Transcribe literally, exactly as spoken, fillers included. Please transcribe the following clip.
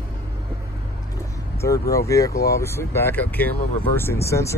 Third row vehicle, obviously, backup camera, reversing sensor.